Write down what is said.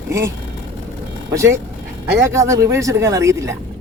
പക്ഷേ അയാൾക്ക് അത് റിവേഴ്സ് എടുക്കാൻ അറിയത്തില്ല.